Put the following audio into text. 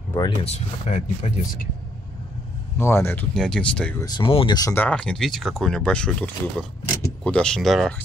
Блин, сверкает не по-детски. Ну ладно, я тут не один стою. Если молния шандарахнет, видите, какой у меня большой тут выбор. Куда шандарахать.